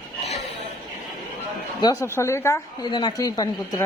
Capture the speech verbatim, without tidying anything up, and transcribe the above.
Joseph சொல்லியிருக்கா, இதை நான் க்ளீன் பண்ணி கொடுத்துறேன்.